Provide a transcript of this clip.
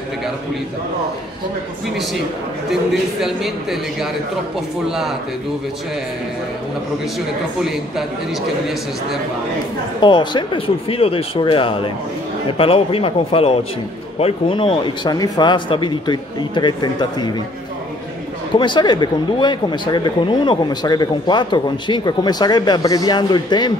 Gara pulita. Quindi sì, tendenzialmente le gare troppo affollate, dove c'è una progressione troppo lenta, rischiano di essere snervanti. Oh, sempre sul filo del surreale, ne parlavo prima con Faloci, qualcuno X anni fa ha stabilito i tre tentativi. Come sarebbe con due, come sarebbe con uno, come sarebbe con quattro, con cinque, come sarebbe abbreviando il tempo?